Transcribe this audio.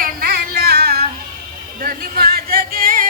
नला धनी माझ.